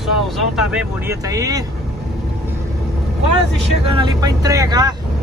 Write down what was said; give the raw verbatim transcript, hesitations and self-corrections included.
Solzão tá bem bonito aí. Quase chegando ali para entregar.